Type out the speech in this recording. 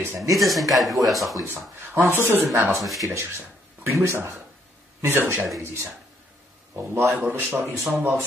Necə sən qəlbi oya saxlayırsan? Hansı sözün mənasını fikirləşirsən? Bilmirsən axı. Necə xoş əldə edəcəksən? Vallahi qardaşlar, insan var.